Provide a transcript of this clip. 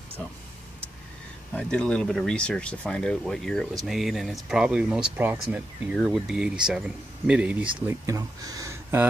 So I did a little bit of research to find out what year it was made, and it's probably the most approximate year would be 87, mid 80s, late, you know.